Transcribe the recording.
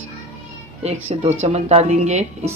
1 से 2 चम्मच डालेंगे।